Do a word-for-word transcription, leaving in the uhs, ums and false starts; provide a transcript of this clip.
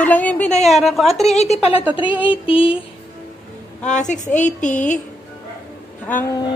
Ito lang yung binayaran ko. Ah, three eighty pala to. three eighty. Ah, six eighty. Ang